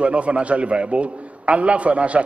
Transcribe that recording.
Were not financially viable and lack financial.